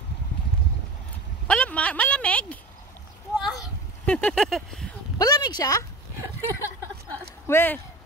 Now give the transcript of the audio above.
Malamig? Wow! Malamig siya? We.